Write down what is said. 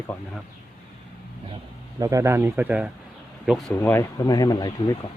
ก่อนนะครับ แล้วก็ด้านนี้ก็จะ ยกสูงไว้เพื่อไม่ให้มันไหลทิ้งไว้ก่อน